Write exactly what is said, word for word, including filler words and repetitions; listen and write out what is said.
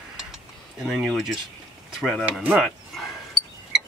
And then you would just thread on a nut.